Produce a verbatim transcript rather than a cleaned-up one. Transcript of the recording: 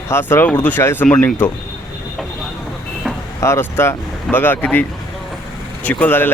हा सरळ उर्दू शाळेसमोर निघतो. हा रस्ता बघा किती चिखल झालेला.